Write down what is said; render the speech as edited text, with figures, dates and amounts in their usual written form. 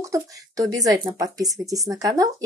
То обязательно подписывайтесь на канал.